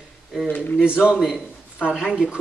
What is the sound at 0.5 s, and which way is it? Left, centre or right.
Speech, left.